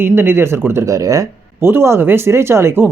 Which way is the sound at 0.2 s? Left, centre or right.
Right.